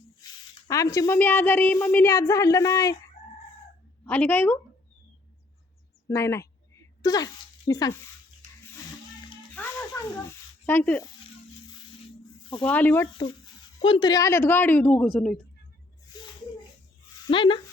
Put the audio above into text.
आमची मम्मी आजारी, मम्मीने आज झाडलं नाही. आली काय गो? नाही नाही, तू झाड, मी सांगते सांगते. अगो आली वाटतो, कोणतरी आल्यात गाडी दोघं जण इथं. नाही ना.